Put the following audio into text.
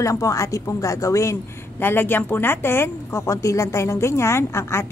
Lang po ang ating pong gagawin. Lalagyan po natin, kukunti lang tayo ng ganyan, ang ating